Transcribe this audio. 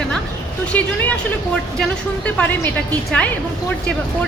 না। তো সেই জন্যই আসলে কোর্ট যেন শুনতে পারে মেয়েটা কী চায় এবং কোর্ট।